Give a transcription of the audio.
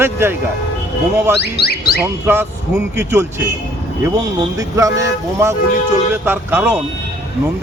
অনেক জায়গায় বোমাবাজি, সন্ত্রাস, হুমকি চলছে এবং নন্দীগ্রামে বোমা গুলি চলবে তার কারণ।